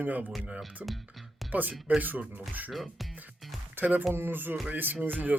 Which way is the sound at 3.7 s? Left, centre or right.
Right.